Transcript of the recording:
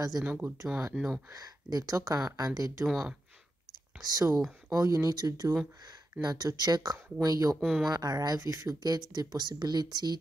They no go do am. No, they talk am and they do am. So all you need to do now to check when your own one arrive. If you get the possibility.